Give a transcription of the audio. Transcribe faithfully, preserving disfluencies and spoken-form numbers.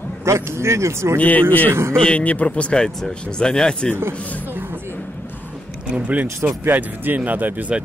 Как Ленин сегодня Не, не, не, не пропускайте, в общем, занятий. Ну, блин, часов пять в день надо обязательно.